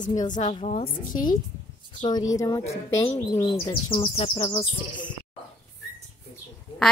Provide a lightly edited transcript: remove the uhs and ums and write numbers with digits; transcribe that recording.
Os meus avós que floriram aqui, bem linda. Deixa eu mostrar pra vocês.